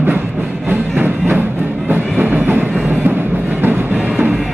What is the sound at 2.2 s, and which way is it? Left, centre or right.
Train, right.